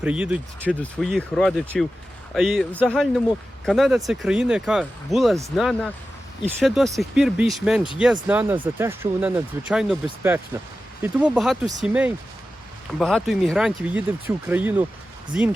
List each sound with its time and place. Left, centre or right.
0.0 s speech: centre